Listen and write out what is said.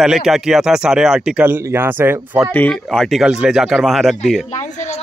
पहले क्या किया था, सारे आर्टिकल यहाँ से 40 आर्टिकल्स ले जाकर वहाँ रख दिए।